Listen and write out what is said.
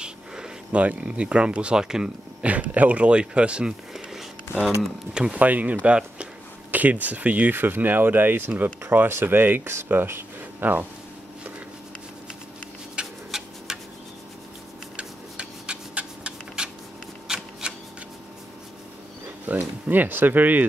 Like, he grumbles like an elderly person complaining about kids for youth of nowadays and the price of eggs, but oh. So, yeah, so there he